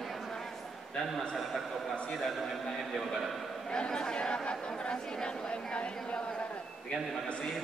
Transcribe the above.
Dan masyarakat koperasi dan UMKM Jawa Barat. Dan masyarakat koperasi dan UMKM Jawa Barat. Sekian, terima kasih.